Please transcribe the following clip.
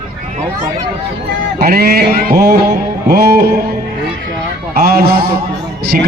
आणि हो हो आज.